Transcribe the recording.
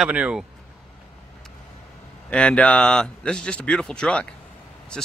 Avenue. And this is just a beautiful truck. It's a